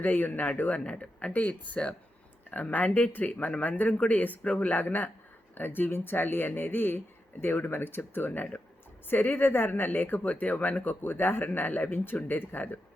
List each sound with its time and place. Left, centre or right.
0.0 s speech: left